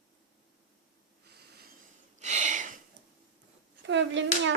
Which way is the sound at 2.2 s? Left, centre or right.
Right.